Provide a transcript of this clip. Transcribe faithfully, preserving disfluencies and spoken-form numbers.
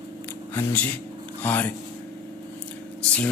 அஞ்சு ஆறு.